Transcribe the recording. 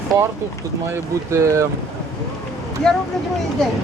Фартух тут має бути. Я роблю другий день.